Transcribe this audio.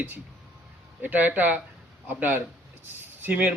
এটা একটা আপনার সিমের।